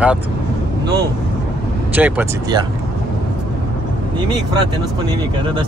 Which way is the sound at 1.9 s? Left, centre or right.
Centre.